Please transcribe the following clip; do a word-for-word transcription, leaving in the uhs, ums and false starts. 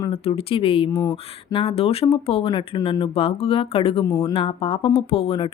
తుడిచివేయుము. నా దోషము పోవునట్లు నన్ను బాగుగా కడుగుము. నా పాపము పోవునట్లు.